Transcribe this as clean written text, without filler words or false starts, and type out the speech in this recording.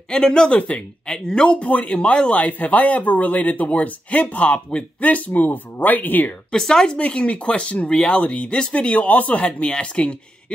And another thing, at no point in my life have I ever related the words hip-hop with this move right here. Besides making me question reality, this video also had me asking,